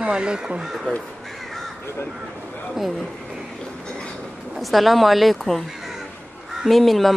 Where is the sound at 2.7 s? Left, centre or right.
Centre.